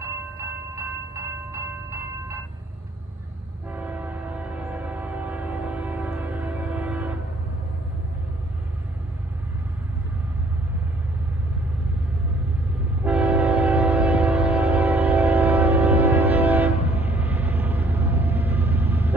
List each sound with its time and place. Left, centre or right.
0.7 s train: centre
3.7 s train horn: centre
13.0 s train: centre
16.8 s train: centre
17.1 s a sound: centre